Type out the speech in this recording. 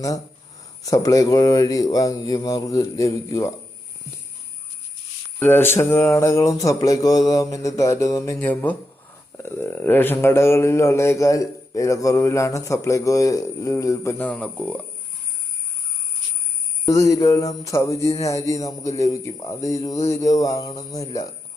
സപ്ലൈകോ വഴി വാങ്ങിക്കുന്നവർക്ക് ലഭിക്കുക. റേഷൻ കടകളും സപ്ലൈകോ തമ്മിൽ താരതമ്യം ചെയ്യുമ്പോൾ റേഷൻ കടകളിലുള്ളേക്കാൾ വിലക്കുറവിലാണ് സപ്ലൈകോയിൽ വിൽപ്പന നടക്കുക. 20 കിലോയോളം സൗജന്യ അരി നമുക്ക് ലഭിക്കും. അത് 20 കിലോ വാങ്ങണമെന്നില്ല.